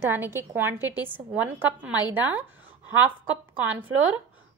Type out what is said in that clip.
దానికి quantities 1 cup maida, half cup cornflour,